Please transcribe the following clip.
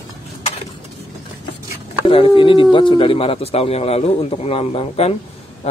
Relief ini dibuat sudah 500 tahun yang lalu untuk melambangkan